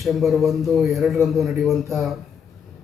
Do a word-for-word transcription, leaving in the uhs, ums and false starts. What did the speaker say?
December ಒಂದು ಎರಡರಂದು ನಡೆಯುವಂಥ.